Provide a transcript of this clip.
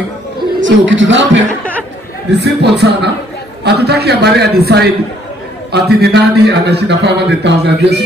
So kitu happen ni simple sana. Hatutaki habari ya decide ati ni nani anashinda 500,000.